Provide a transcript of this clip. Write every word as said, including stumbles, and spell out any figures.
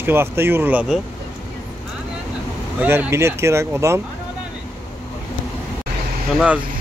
Vaqtda yuriladi. Agar bilet kerak odam mana.